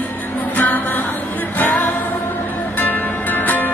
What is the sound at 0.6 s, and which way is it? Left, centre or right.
Music, left.